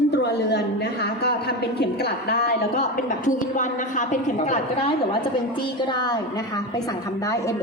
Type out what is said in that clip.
ตัวเรือนนะคะ ก็ทำเป็นเข็มกลัดได้ แล้วก็เป็นแบบ 2 in 1 นะคะ เป็นเข็มกลัดก็ได้หรือว่าจะเป็นจี้ก็ได้นะคะ ไปสั่งทำได้ N.